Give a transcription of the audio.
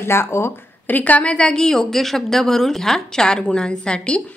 अ, रिकाम्या जागी योग्य शब्द भरून ह्या 4 गुणांसाठी.